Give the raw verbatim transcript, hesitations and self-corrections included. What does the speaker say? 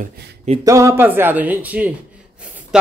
Então, rapaziada, a gente tá